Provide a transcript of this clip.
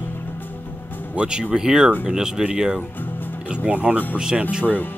What you hear in this video is 100% true.